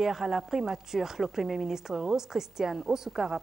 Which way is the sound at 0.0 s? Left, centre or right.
Centre.